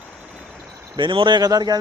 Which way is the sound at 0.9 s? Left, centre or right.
Right.